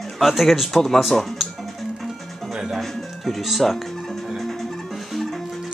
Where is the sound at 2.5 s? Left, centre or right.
Centre.